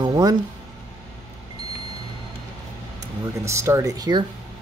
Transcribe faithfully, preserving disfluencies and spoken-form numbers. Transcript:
One. We're gonna start it here.